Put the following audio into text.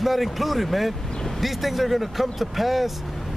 Not included, man. These things are going to come to pass.